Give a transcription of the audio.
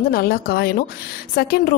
வந்து நல்லா காயணும். செகண்ட்